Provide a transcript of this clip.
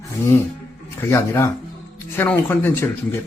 아니, 그게 아니라 새로운 컨텐츠를 준비했.